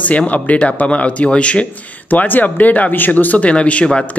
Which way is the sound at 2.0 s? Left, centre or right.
Left.